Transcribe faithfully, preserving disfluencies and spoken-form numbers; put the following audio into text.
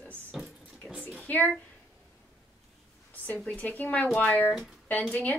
You can see here, simply taking my wire, bending it.